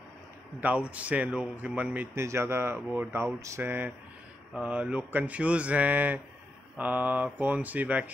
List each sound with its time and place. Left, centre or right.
0.6 s speech: centre
2.1 s speech: right
3.6 s speech: right